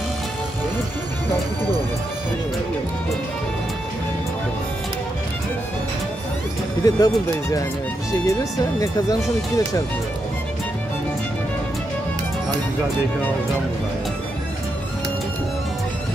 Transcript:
Çarpı 2 de olacak. Bir de double'dayız yani. Bir şey gelirse ne kazanırsan 2 ile çarpıyor. Ben güzel bir ekran alacağım buradan ya.